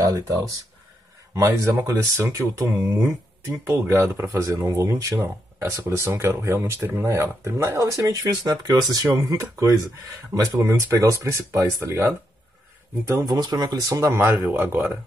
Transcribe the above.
E tal. Mas é uma coleção que eu tô muito empolgado pra fazer, não vou mentir não. Essa coleção eu quero realmente terminar ela. Terminar ela vai ser meio difícil, né? Porque eu assisti a muita coisa. Mas pelo menos pegar os principais, tá ligado? Então vamos pra minha coleção da Marvel agora.